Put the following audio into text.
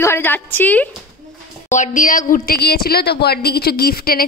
ঘরে যাচ্ছি। বড়দিরা ঘুরতে গিয়েছিল, তো বড়দি কিছু গিফট এনে।